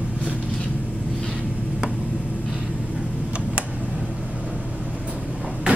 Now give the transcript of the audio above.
(no speech)